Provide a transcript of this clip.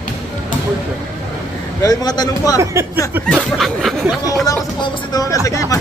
Grabe mga tanong mo ah. Baka mawala ako sa focus nito mamaya sa game ah.